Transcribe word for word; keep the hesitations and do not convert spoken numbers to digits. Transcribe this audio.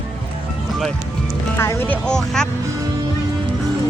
อะไร ถ่ายวิดีโอครับ